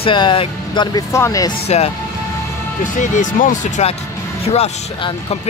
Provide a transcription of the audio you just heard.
Gonna be fun is to see this monster truck crush and completely.